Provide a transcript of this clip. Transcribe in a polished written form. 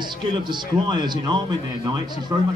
Skill of the squires in arming their knights is very much.